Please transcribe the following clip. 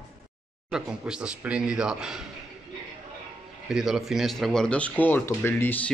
Con questa splendida, vedete dalla finestra guarda ascolto, bellissima.